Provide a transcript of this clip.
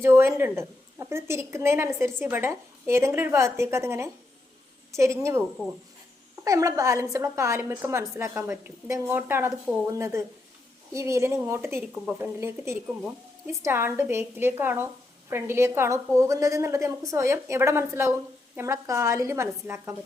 Joint ഉണ്ട്. അപ്പോൾ ഇത് തിരിക്കുന്നതിനനുസരിച്ച് ഇവിടെ ഏതെങ്കിലും ഒരു ഭാഗത്തേക്ക് അതിങ്ങനെ ചെരിഞ്ഞ് പോകും. അപ്പോൾ നമ്മളെ ബാലൻസ് നമ്മളെ കാലുമൊക്കെ മനസ്സിലാക്കാൻ പറ്റും, ഇതെങ്ങോട്ടാണ് അത് പോകുന്നത്. ഈ വീലിനെ ഇങ്ങോട്ട് തിരിക്കുമ്പോൾ, ഫ്രണ്ടിലേക്ക് തിരിക്കുമ്പോൾ ഈ സ്റ്റാൻഡ് ബാക്കിലേക്കാണോ ഫ്രണ്ടിലേക്കാണോ പോകുന്നത് എന്നുള്ളത് നമുക്ക് സ്വയം എവിടെ മനസ്സിലാവും? നമ്മളെ കാലിൽ മനസ്സിലാക്കാൻ പറ്റും.